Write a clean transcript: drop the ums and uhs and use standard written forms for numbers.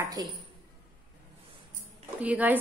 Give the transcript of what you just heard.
तो ये गाइस।